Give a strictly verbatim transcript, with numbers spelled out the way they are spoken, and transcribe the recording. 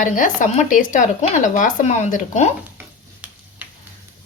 பாருங்கள், செம்ம டேஸ்ட்டாக இருக்கும், நல்லா வாசமாக வந்து இருக்கும்.